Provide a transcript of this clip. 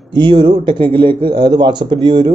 ഈ ഒരു ടെക്നിക്കിലേക്ക്, അതായത് വാട്സപ്പിന്റെ ഈ ഒരു